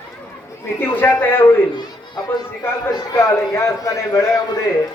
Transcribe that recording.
PT Usha तयार होईल. आपण शिकाल तर शिकाल या असणाऱ्या मेळाव्यामध्ये.